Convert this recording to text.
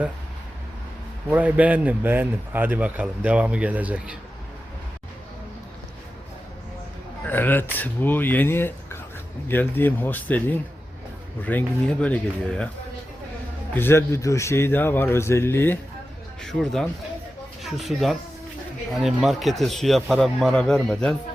Burayı beğendim, beğendim. Hadi bakalım, devamı gelecek. Evet, bu yeni geldiğim hostelin bu rengi niye böyle geliyor ya? Güzel bir şeyi daha var, özelliği. Şuradan, şu sudan, hani markete suya para mara vermeden.